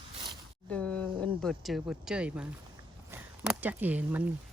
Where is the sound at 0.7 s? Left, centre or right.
Centre.